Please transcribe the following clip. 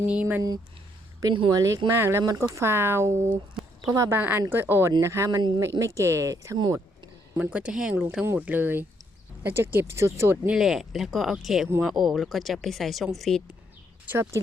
นี้มัน เป็นหัวเล็กมากแล้วมันก็ฟาว เพราะว่าบางอันก็อ่อนนะคะ มันไม่แก่ทั้งหมด มันก็จะแห้งลงทั้งหมดเลย แล้วจะเก็บสดๆนี่แหละ แล้วก็เอาแกะหัวออกแล้วก็จะไปใส่ช่องฟิต ชอบกิน